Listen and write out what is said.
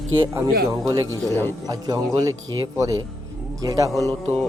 আমি জঙ্গলে গিয়েছিলাম, আর জঙ্গলে গিয়ে পরে যেটা হলো তো।